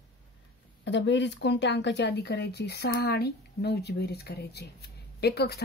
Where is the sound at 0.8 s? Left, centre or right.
Left.